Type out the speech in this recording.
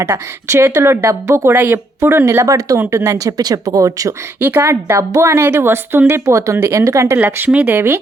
చేతిలో డబ్బు కూడా ఎప్పుడు నిలబడుతూ ఉంటుందని చెప్పి చెప్పుకోవచ్చు. ఇక డబ్బు అనేది వస్తుంది పోతుంది. ఎందుకంటే లక్ష్మీదేవి.